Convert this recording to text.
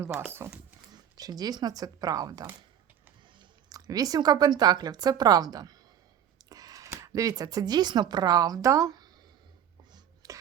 Донбасу. Чи дійсно це правда? Вісімка пентаклів, це правда. Дивіться, це дійсно правда.